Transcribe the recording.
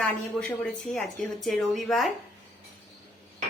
চা নিয়ে বসে পড়েছি। আজকে হচ্ছে রবিবার।